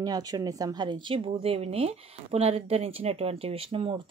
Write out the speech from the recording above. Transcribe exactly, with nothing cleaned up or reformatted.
హిరణ్యాక్షుడిని సంహరించి భూదేవిని పునరుద్ధరించినటువంటి విష్ణుమూర్తి.